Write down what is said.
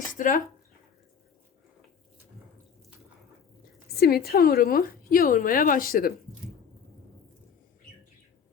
Karıştıra simit hamurumu yoğurmaya başladım.